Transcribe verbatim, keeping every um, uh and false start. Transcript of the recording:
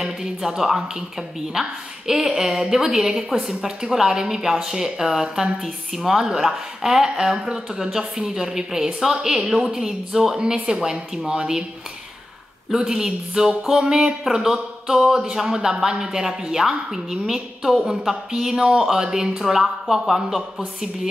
Utilizzato anche in cabina e eh, devo dire che questo in particolare mi piace eh, tantissimo. Allora, è eh, un prodotto che ho già finito e ripreso e lo utilizzo nei seguenti modi. Lo utilizzo come prodotto, diciamo, da bagnoterapia, quindi metto un tappino eh, dentro l'acqua quando ho possibilità.